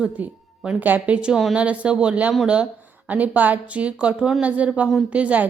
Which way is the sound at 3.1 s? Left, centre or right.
Right.